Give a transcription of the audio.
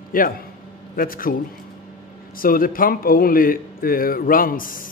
Yeah, that's cool. So the pump only runs.